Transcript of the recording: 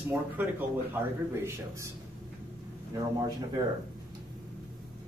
More critical with higher grid ratios. Narrow margin of error.